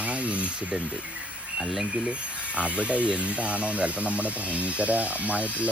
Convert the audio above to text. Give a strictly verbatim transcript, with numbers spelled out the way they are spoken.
Incident അല്ലെങ്കിൽ അവിടെ എന്താണോ, ചിലപ്പോൾ നമ്മുടെ ഭയങ്കരമായിട്ടുള്ള.